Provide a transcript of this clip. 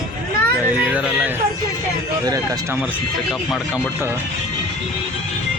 ಈಗ ಇಲ್ಲಿದಾರಲ್ಲ, ಬೇರೆ customers pickup ಮಾಡ್ಕೊಂಬಿಟ್ಟು.